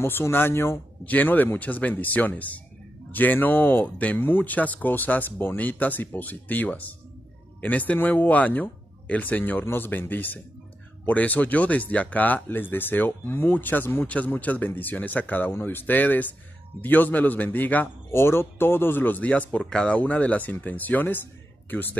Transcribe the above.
Un año lleno de muchas bendiciones, lleno de muchas cosas bonitas y positivas. En este nuevo año, el Señor nos bendice. Por eso yo desde acá les deseo muchas, muchas, muchas bendiciones a cada uno de ustedes. Dios me los bendiga. Oro todos los días por cada una de las intenciones que ustedes.